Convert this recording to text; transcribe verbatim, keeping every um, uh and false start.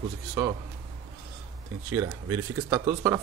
Aqui só. Tem que tirar. Verifica se tá todos os parafusos.